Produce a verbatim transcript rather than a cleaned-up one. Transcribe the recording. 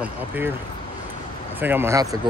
From up here, I think I'm gonna have to go.